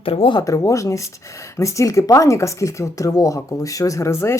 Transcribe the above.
Тривога, тривожність, не стільки паніка, скільки от тривога, коли щось гризе.